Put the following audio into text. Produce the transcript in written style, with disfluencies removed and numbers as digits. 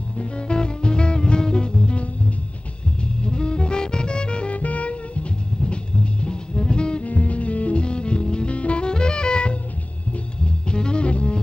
(no speech)